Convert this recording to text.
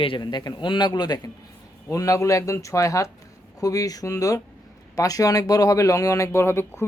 পেয়ে যাবেন। দেখেন ওড়নাগুলো, দেখেন ওড়নাগুলো একদম 6 হাত, খুবই সুন্দর। পাশে অনেক বড় হবে, লংয়ে অনেক বড় হবে, খুবই।